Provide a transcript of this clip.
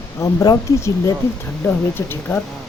अमरावती जिल्ह्यातील थंड हवेचे ठिकाण.